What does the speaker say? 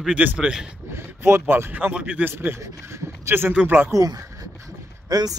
Vorbit despre fotbal, am vorbit despre ce se întâmplă acum, însă